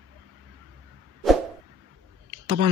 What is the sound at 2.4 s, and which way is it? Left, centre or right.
Speech, right.